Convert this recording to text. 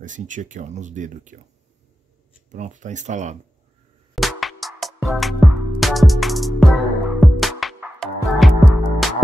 Vai sentir aqui, ó, nos dedos aqui, ó. Pronto, tá instalado.